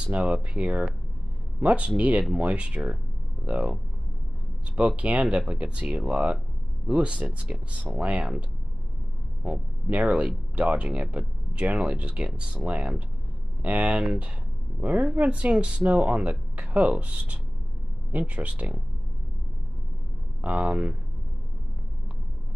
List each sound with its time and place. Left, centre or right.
0.1 s speech: right
9.5 s speech: right
11.6 s speech: right
20.4 s speech: right